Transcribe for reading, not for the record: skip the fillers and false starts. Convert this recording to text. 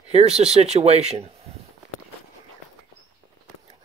Here's the situation.